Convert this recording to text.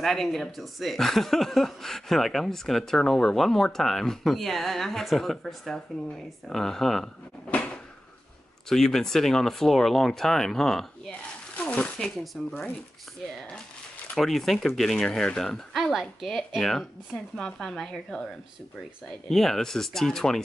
But I didn't get up till 6. You're like, I'm just going to turn over one more time. Yeah, and I had to look for stuff anyway, so. So you've been sitting on the floor a long time, huh? Yeah. Oh, we're taking some breaks. Yeah. What do you think of getting your hair done? I like it. Yeah? And since Mom found my hair color, I'm super excited. Yeah, this is Got it.